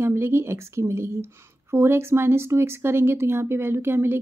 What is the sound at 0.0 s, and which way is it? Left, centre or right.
A woman's voice, right.